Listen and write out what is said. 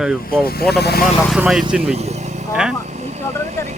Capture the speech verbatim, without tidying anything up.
போ- போட்ட பணமெல்லாம் நஷ்டமாயிடுச்சுன்னு வைங்க. ஆமா, நீ சொல்றது கரெக்ட்.